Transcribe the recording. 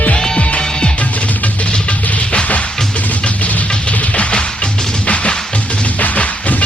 (no speech)